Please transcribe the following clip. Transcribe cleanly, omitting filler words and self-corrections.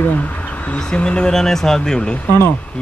PCM വരാനേ സാധ്യതയുള്ളൂ. ആണോ?